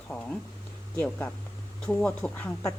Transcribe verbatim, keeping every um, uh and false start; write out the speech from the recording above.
ของเกี่ยวกับทั่วทุกทั้งประ